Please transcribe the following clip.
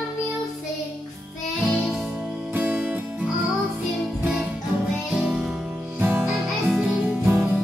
Music fades, all seem fade away, and I sing.